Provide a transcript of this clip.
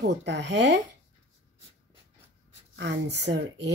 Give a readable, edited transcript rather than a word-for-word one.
होता है। Answer.